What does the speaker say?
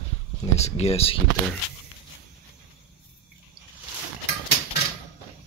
This gas heater.